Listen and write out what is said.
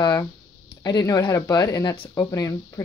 I didn't know it had a bud, and that's opening